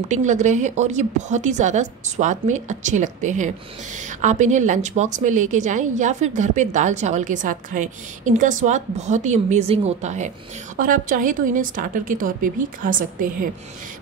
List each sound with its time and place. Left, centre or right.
0.1 s a woman's voice: right